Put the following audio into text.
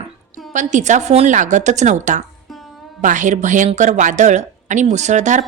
पण तिचा फोन लागतच नव्हता. बाहेर भयंकर वादळ आणि मुसळधार.